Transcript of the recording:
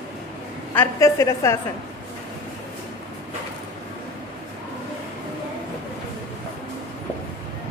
Ardha Sirsasana.